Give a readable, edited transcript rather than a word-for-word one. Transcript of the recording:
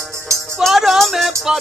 পরমে।